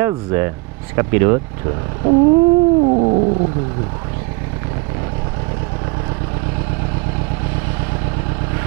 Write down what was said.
Esse capiroto.